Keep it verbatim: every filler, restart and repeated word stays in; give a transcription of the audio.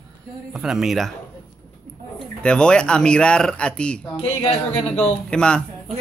Håfa na mira. Te voy a mirar a ti. Okay, you guys, we're gonna go. Okay, Ma.